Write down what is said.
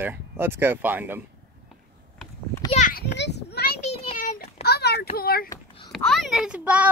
Let's go find them. Yeah, and this might be the end of our tour on this boat.